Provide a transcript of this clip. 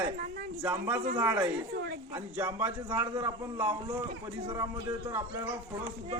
जांबाचं झाड आहे आणि जांबाचे झाड जर आपण लावलं परिसरामध्ये तर आपल्याला फळं सुद्धा.